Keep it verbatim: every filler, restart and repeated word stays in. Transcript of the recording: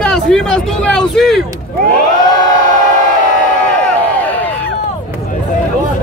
As rimas do Leozinho!